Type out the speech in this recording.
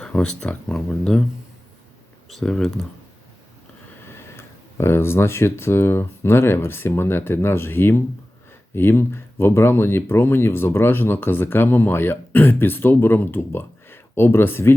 Ось так, мабуть, да? Все видно. Значить, на реверсі монети наш гімн. В обрамленні променів зображено козака Мамая під стовбуром дуба. Образ.